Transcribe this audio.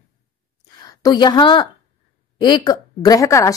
तो यहाँ एक ग्रह का राशि।